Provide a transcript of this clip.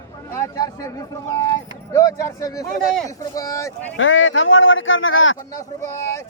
हा, 420 रुपये देव, 420 रुपये, 30 रुपये. ए, थांब, वाडवाडी कर नका. 50 रुपये.